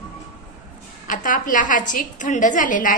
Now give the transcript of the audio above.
आता आपला हा चीक थंड झालेला.